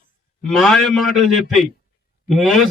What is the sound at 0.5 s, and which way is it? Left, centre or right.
A man's voice, centre.